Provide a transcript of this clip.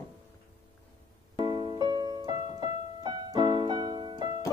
(no speech)